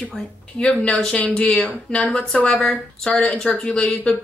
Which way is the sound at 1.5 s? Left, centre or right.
Centre.